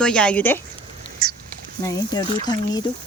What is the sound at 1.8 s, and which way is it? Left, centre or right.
Speech, centre.